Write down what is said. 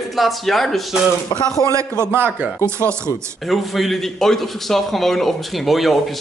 Het laatste jaar, dus we gaan gewoon lekker wat maken. Komt vast goed. Heel veel van jullie die ooit op zichzelf gaan wonen, of misschien woon je al op jezelf.